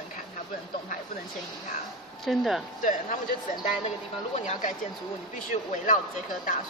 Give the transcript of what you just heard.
砍它，不能动它，也不能迁移它。真的。对，他们就只能待在那个地方。如果你要盖建筑物，你必须围绕这棵大树。